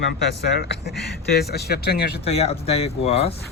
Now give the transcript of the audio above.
Mam PESEL. To jest oświadczenie, że to ja oddaję głos.